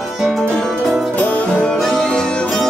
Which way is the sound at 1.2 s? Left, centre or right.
Left.